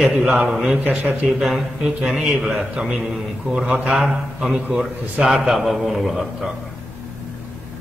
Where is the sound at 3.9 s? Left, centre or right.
Centre.